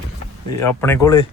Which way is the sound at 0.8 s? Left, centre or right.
Centre.